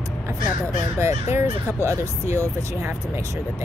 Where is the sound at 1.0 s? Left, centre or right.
Right.